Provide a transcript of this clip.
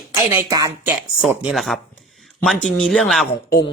ไอ้ในการแกะสดนี่แหละครับ มันจึงมีเรื่องราวขององค์